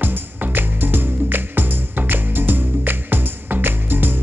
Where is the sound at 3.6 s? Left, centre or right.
Right.